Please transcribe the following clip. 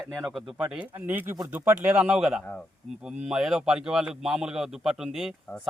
నేను ఒక దుప్పటి, నీకు ఇప్పుడు దుప్పటి లేదన్నావు కదా, ఏదో పనికి వాళ్ళు మామూలుగా దుప్పటి ఉంది.